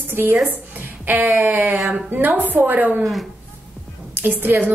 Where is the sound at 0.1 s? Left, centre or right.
Right.